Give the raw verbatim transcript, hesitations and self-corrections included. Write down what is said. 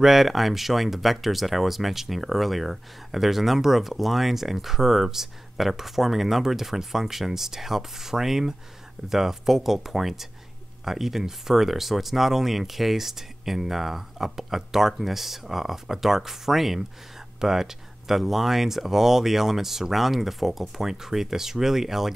Red, I'm showing the vectors that I was mentioning earlier. There's a number of lines and curves that are performing a number of different functions to help frame the focal point uh, even further. So it's not only encased in uh, a, a darkness, uh, a dark frame, but the lines of all the elements surrounding the focal point create this really elegant